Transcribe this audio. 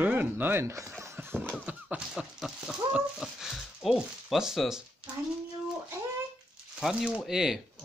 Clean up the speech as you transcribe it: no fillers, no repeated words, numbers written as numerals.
Schön, nein. Oh, was ist das? Panyo E. Panyo E.